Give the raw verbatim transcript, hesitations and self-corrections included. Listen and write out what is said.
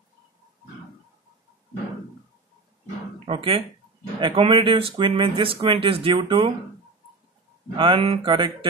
Okay, accommodative squint means this squint is due to uncorrected.